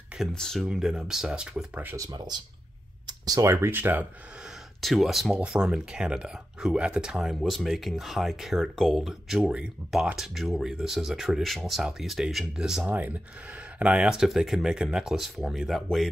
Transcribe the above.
Consumed and obsessed with precious metals. So I reached out to a small firm in Canada who at the time was making high karat gold jewelry, Bhatt jewelry. This is a traditional Southeast Asian design. And I asked if they could make a necklace for me that weighed